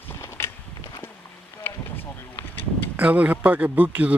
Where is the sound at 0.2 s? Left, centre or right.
Left.